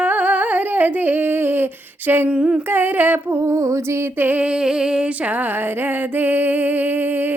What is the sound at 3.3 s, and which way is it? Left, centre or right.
Music, right.